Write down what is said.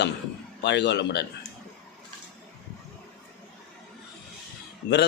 வாழ்க வளமுடன்.